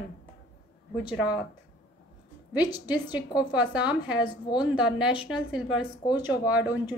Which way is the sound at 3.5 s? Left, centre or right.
Centre.